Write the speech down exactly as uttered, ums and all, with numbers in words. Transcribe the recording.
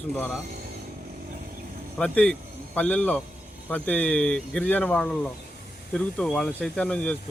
ద్వారా ప్రతి పల్లెల్లో, ప్రతి గిరిజన వాళ్ళల్లో తిరుగుతూ వాళ్ళని చైతన్యం చేస్తూ.